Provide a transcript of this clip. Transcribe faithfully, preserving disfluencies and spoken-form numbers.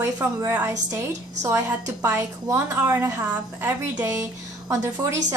Away from where I stayed, so I had to bike one hour and a half every day under forty.